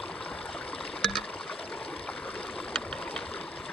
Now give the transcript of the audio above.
(no speech)